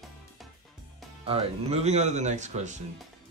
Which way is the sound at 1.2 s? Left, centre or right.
Centre.